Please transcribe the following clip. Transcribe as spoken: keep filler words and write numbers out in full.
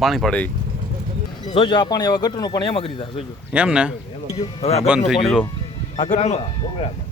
પાણી પડે ઈ. જોજો, આ પાણી હવે ગટરનું પાણી એમાં કરી દીધા, જોજો. એમ ને? હવે આ બંધ થઈ ગયું જો. આ ગટરનું.